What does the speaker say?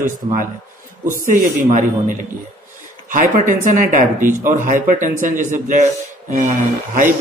इस्तेमाल है उससे ये बीमारी होने लगी है। हाइपरटेंशन है, डायबिटीज और हाइपरटेंशन जैसे हाई।